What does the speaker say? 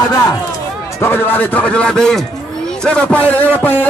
Troca de lado aí, troca de lado aí. Leva pra ele, leva pra ele.